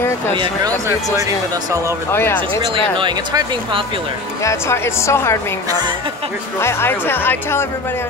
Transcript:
Oh yeah, girls are flirting with us all over the place. It's really annoying. It's hard being popular. Yeah, it's hard. It's so hard being popular. I tell everybody.